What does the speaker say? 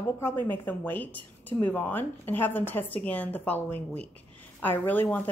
I will probably make them wait to move on and have them test again the following week. I really want them